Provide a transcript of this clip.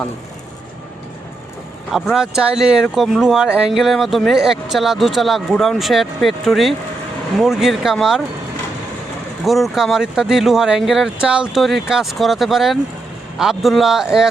আপনারা চাইলে এরকম লোহার অ্যাঙ্গেলের মাধ্যমে একচালা, দুচালা godown shade, factory, মুরগির কামার, গরুর কামার ইত্যাদি লোহার অ্যাঙ্গেলের চাল তৈরির কাজ করাতে পারেন আবদুল্লাহ।